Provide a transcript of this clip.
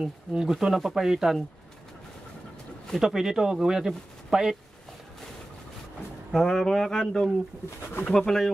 Kung gusto ng papaitan, ito pwede ito, gawin natin pait. Mga kandom, ito pa pala yung